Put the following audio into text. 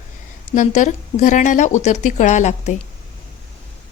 नंतर घराण्याला उतरती कळा लागते.